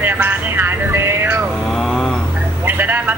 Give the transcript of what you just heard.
ยาบาลให้หายเร็ว อ๋อ ๆจะได้มา